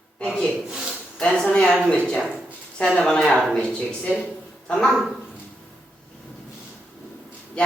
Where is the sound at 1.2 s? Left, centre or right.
Centre.